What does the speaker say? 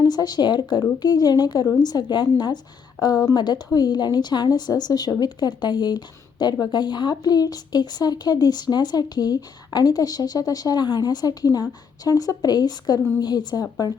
असा शेअर करू की जेणेकरून सगळ्यांनाच मदत होईल आणि छान असं सुशोभित करता येईल. तर बघा, ह्या प्लीट्स एकसारख्या दिसण्यासाठी आणि तशाच्या तशा राहण्यासाठी ना छान असं प्रेस करून घ्यायचं आपण.